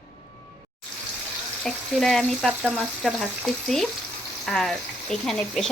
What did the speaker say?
এক চুলায় আমি পাবদা মাছটা ভাজতেছি, আর এখানে প্রেশার।